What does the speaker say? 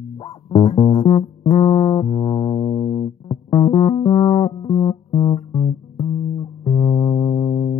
(no speech)